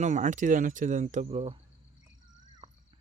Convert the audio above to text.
ಮಾಡ್ತಿದೆ ಅನ್ನಿಸ್ತಿದೆ ಅಂತ ಬ್ರೋ.